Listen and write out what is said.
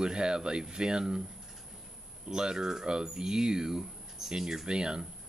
Would have a VIN letter of U in your VIN.